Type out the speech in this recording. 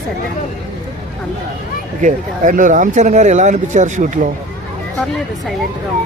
వెళ్ళాను అంతే. Okay, and Ram Charan గారు ఎలా అనిపించారు షూట్లో? పర్లేదు, సైలెంట్గా.